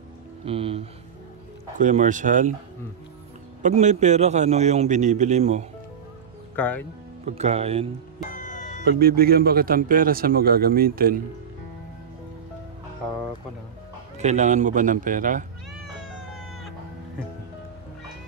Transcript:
Kuya Marshall, pag may pera ka, ano yung binibili mo? Kain. Pagkain. Pagbibigyan ba kitang pera, saan mo gagamitin? Ako na. Kailangan mo ba ng pera?